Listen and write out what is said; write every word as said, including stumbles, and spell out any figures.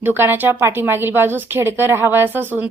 दुकानाच्या पाठीमागील बाजूस खेडकर रहावयास असून.